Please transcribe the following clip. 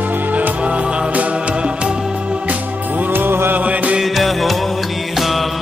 Ina mahaba, uroha wende dahoni.